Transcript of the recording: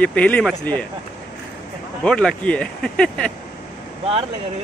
ये पहली मछली है, बहुत लकी है। बाहर लगा।